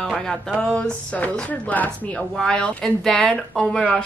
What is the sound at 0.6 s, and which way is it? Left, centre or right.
Speech, centre.